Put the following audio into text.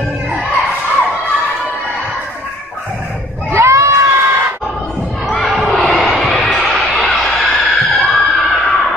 Yeah!